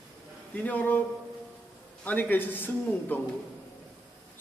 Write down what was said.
Tini oro ani kaisa swngmung tongo.